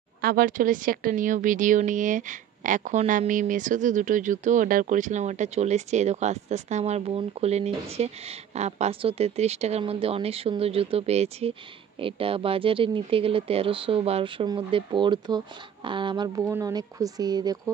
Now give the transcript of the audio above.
আবার চলে এসেছি একটা নিউ ভিডিও নিয়ে। এখন আমি মেশোতে দুটো জুতো অর্ডার করেছিলাম, ওটা চলে এসেছে। এই দেখো আস্তে আস্তে আমার বোন খুলে নিচ্ছে। 533 টাকার মধ্যে অনেক সুন্দর জুতো পেয়েছি। এটা বাজারে নিতে গেলে 1300-1200-র মধ্যে পড়তো। আর আমার বোন অনেক খুশি। দেখো।